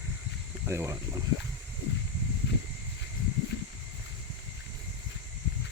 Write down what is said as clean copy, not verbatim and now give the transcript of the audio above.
Ay, wala naman.